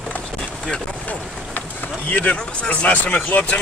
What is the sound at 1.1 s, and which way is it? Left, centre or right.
Speech, left.